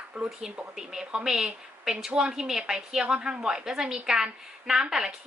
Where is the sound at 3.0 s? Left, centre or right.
Right.